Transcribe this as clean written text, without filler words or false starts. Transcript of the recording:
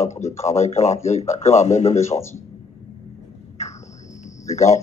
En train de travailler quand la mère même est sortie. Le gars.